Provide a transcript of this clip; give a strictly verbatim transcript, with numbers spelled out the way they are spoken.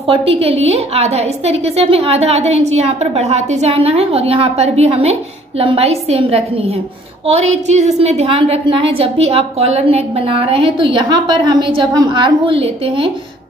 Forty के लिए आधा। इस तरीके से हमें आधा आधा इंच यहाँ पर बढ़ाते जाना है और यहाँ पर भी हमें लंबाई सेम रखनी है। और एक चीज़ इसमें ध्यान रखना है, जब भी आप कॉलर नेक बना रहे हैं तो यहाँ पर हमें जब हम आर्म होल लेते हैं।